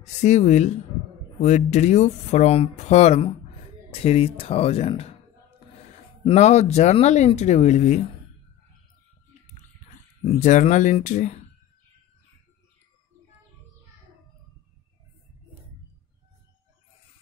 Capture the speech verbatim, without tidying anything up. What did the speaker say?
She will withdraw from firm three thousand. Now journal entry will be journal entry.